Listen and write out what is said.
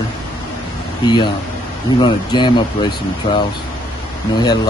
He run a jam up race in the trials. You know, he had a lot.